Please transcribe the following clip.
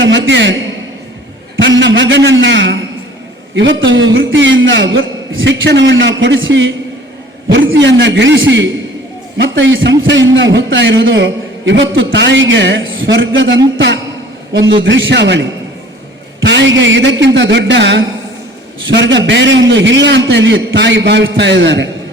ಮಧ್ಯೆ ತನ್ನ ಮಗನನ್ನ ಇವತ್ತು ವೃತ್ತಿಯಿಂದ ಶಿಕ್ಷಣವನ್ನು ಕೊಡಿಸಿ, ವೃತ್ತಿಯನ್ನು ಗಳಿಸಿ ಮತ್ತೆ ಈ ಸಂಸ್ಥೆಯಿಂದ ಹೋಗ್ತಾ ಇರೋದು ಇವತ್ತು ತಾಯಿಗೆ ಸ್ವರ್ಗದಂಥ ಒಂದು ದೃಶ್ಯಾವಳಿ. ತಾಯಿಗೆ ಇದಕ್ಕಿಂತ ದೊಡ್ಡ ಸ್ವರ್ಗ ಬೇರೆ ಒಂದು ಇಲ್ಲ ಅಂತ ಹೇಳಿ ತಾಯಿ ಭಾವಿಸ್ತಾ ಇದ್ದಾರೆ.